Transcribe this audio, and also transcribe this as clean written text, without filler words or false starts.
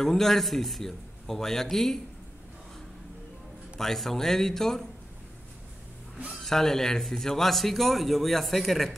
Segundo ejercicio, os vais aquí, Python Editor, sale el ejercicio básico y yo voy a hacer que